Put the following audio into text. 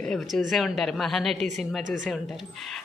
చూసే ఉంటారు, మహానటి సినిమా చూసే ఉంటారు.